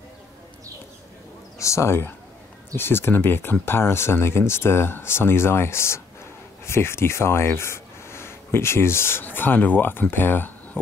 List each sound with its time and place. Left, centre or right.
1.6 s speech: left